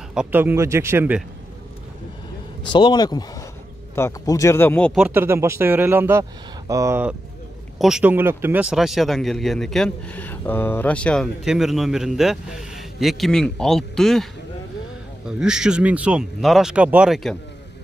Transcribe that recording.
Апта күнгө жекшемби. Салам алейкум. Так, бул жерде могу Портерден баштай берели анда. Кош дөңгөлөктүү эмес, Россиядан келген экен. Россиянын темир номеринде, 2006, 300 000 сом, нарашка бар экен.